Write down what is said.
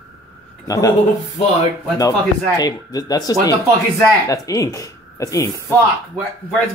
Not that. Oh, fuck. What the fuck is that? Table. That's just ink. What the fuck is that? That's ink. That's ink. Fuck. Where's